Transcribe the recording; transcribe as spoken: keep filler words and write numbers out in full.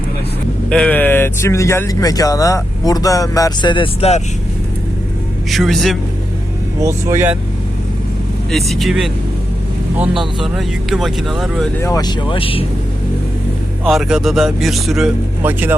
Evet, şimdi geldik mekana. Burada Mercedesler. Şu bizim Volkswagen S iki bin. Ondan sonra yüklü makineler böyle yavaş yavaş. Arkada da bir sürü makine.